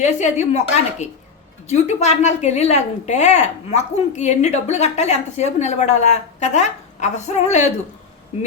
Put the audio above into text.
చేసేది ముఖానికి. బ్యూటీ పార్లర్కి వెళ్ళేలాగుంటే ముఖంకి ఎన్ని డబ్బులు కట్టాలి, ఎంతసేపు నిలబడాలా కదా, అవసరం లేదు.